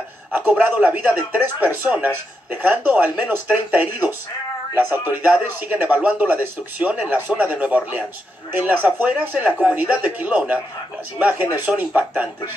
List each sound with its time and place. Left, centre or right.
0.3 s a man's voice: right
5.2 s a man's voice: centre